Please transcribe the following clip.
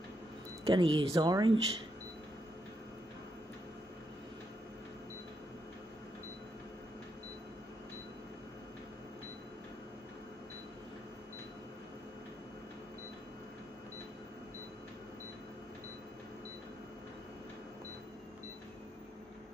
Going to use orange.